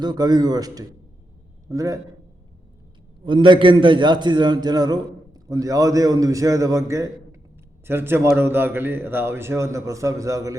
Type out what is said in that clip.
ಕವಿಗೋಷ್ಠಿ ಅಂದರೆ ಒಂದಕ್ಕಿಂತ ಜಾಸ್ತಿ ಜನರು ಒಂದು ಯಾವುದೇ ಒಂದು ವಿಷಯದ ಬಗ್ಗೆ ಚರ್ಚೆ ಮಾಡುವುದಾಗಲಿ ಅಥವಾ ಆ ವಿಷಯವನ್ನು ಪ್ರಸ್ತಾಪಿಸುವುದಾಗಲಿ.